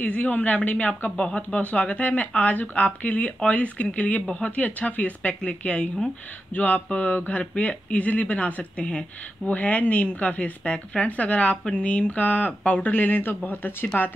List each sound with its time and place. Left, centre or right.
0.0 s speech: left